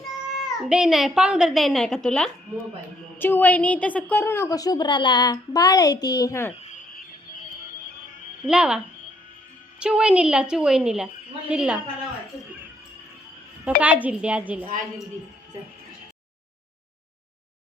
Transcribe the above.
दे नाही पावडर दे नाही का तुला? मोबाईल. चिवईनी तसं करू नको शुभ्राला, बाळ आहे ती. हा लावा चिवईनीला, चिवईनीला हिल्ला. तो का आजीला दे, आजीला. आजीला दे. चल.